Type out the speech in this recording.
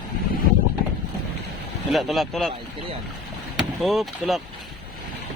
Tulak, tulak, tulak. Hop, tulak.